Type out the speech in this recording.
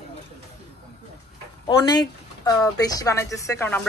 অনেক বেশি বানাইতেছে, কারণ আমরা।